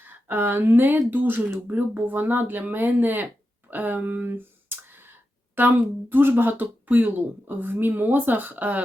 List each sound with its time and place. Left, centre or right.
0.0 s speech: right
4.3 s a sound: right
5.5 s speech: right